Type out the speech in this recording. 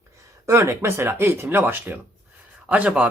Örnek mesela eğitimle başlayalım. Acaba